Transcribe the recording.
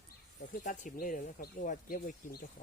ก็คือตัดถิ่มเลยนะครับหรือว่าเก็บไว้กินเจ้าของ